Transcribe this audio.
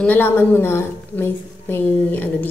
Nalaman mo na may ano.